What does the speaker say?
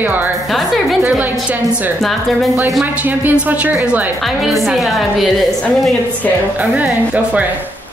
They are. Not if they're vintage. They're like denser. Not if they're vintage. Like my Champion sweatshirt is like. I'm gonna see how heavy it is. I'm gonna get the scale. Okay, go for it.